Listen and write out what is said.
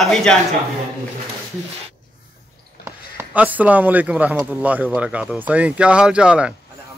अभी जान छूटी है। अस्सलाम वालेकुम रहमतुल्लाहि व बरकातुहू। सही, क्या हाल चाल है?